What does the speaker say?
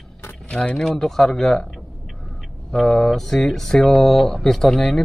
Nah, ini untuk harga si seal pistonnya ini.